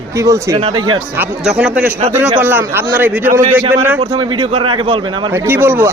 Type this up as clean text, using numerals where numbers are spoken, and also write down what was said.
কি বলছি? না দেখে আসছে। যখন আপনাকে সতর্ক করলাম, আপনারা এই ভিডিওগুলো দেখবেন না। প্রথমে ভিডিও করার আগে বলবেন আমার। কি বলবো?